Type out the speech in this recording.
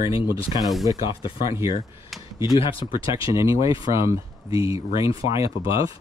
Raining, we'll just kind of wick off the front here. You do have some protection anyway from the rainfly up above.